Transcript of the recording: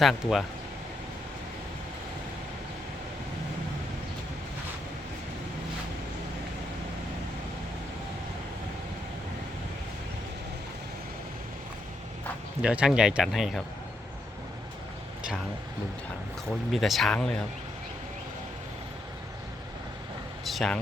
สร้างตัว เดี๋ยวช่างใหญ่จัดให้ครับ ช้างดูช้างเขามีแต่ช้างเลยครับ ช้าง